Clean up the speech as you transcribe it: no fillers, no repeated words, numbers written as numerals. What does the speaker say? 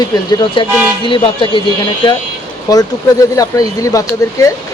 যেটা হচ্ছে একদম ইজিলি বাচ্চাকে যে এখানে একটা ফলের টুকরা দিয়ে দিলে আপনারা ইজিলি বাচ্চাদেরকে।